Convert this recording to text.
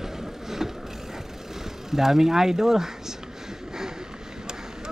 Daming idol.